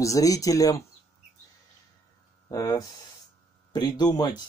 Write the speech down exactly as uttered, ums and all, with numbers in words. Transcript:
Зрителям э, придумать.